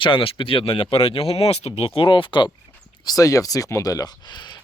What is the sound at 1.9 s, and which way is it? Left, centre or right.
Speech, left.